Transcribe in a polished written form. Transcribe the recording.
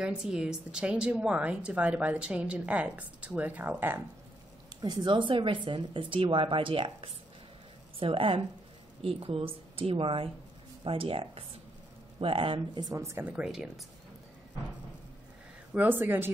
Going to use the change in y divided by the change in x to work out m. This is also written as dy by dx. So m equals dy by dx, where m is once again the gradient. We're also going to